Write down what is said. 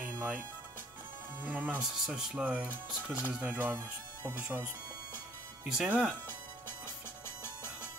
Like, my mouse is so slow. It's because there's no driver, proper driver. You see that?